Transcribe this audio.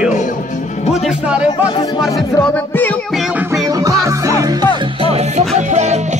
Будеш нариватись, Марсик зробить пів-пів-пів. Марсик, суперфренд.